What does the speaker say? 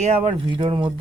আবার ভিডিওর মধ্যে।